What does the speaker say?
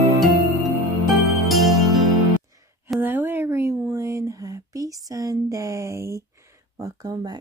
Hello everyone, happy Sunday. Welcome back.